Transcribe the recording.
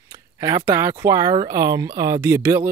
After I acquire the ability.